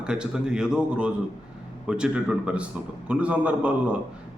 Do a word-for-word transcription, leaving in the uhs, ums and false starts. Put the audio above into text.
ఖచ్చితంగా ఏదో ఒక రోజు వచ్చేటటువంటి పరిస్థితి ఉంటుంది. కొన్ని సందర్భాల్లో.